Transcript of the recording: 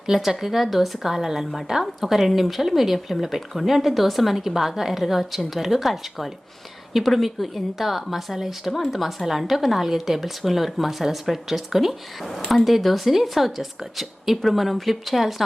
ఇలా చక్కగా దోశ కాలాలన్నమాట. ఒక 2 నిమిషాలు మీడియం ఫ్లేమ్లో పెట్టుకోండి. అంటే దోశ మనకి బాగా ఎర్రగా వచ్చేంత వరకు కాల్చుకోవాలి. ఇప్పుడు మీకు ఎంత మసాలా ఇష్టమో అంత మసాలా, అంటే ఒక 4-5 టేబుల్ స్పూన్ల వరకు మసాలా స్ప్రెడ్ చేసుకొని అంతే దోశని సర్వ్ చేసుకోవచ్చు. ఇప్పుడు మనం ఫ్లిప్ చేయాల్సిన